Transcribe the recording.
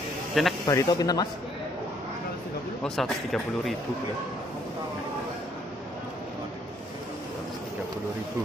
Kenek barito pinten, Mas? Oh, 130.000 ya. 130.000.